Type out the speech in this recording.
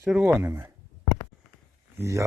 Червоними. Я.